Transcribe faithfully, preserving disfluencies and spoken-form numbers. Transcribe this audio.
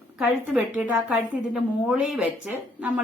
കഴുത്ത് വെട്ടിയിട്ട് ആ കഴുത്ത് ഇതിന്റെ മുകളിൽ വെച്ച് നമ്മൾ.